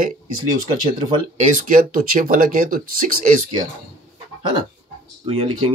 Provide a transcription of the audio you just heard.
इसलिए उसका क्षेत्रफल ए स्क्वायर, तो 6 फलक हैं तो 6a square है ना। तो यहाँ लिखेंगे।